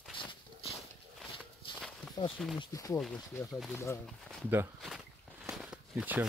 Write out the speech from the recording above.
Faci și niște poze, știi, așa de la... Da. Deci.